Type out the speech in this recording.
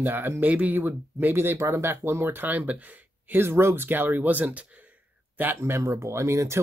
Maybe they brought him back one more time, but his rogues gallery wasn't that memorable. I mean, until